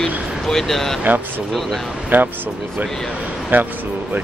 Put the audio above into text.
Void Absolutely. Absolutely. Absolutely.